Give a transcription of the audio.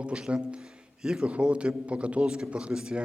пошле, і їх виховувати по-католицьки, по-християнськи.